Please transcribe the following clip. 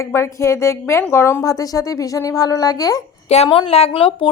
একবার খেয়ে দেখবেন, গরম ভাতের সাথে ভীষণই ভালো লাগে। কেমন লাগলো?